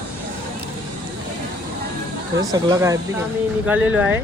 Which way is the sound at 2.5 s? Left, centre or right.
Centre.